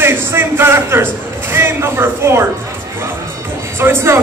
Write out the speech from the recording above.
Same characters. Game number 4. So it's now